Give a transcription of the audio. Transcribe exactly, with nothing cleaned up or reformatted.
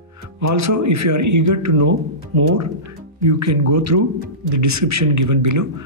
Also, if you are eager to know more, you can go through the description given below.